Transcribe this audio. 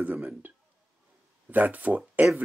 That for every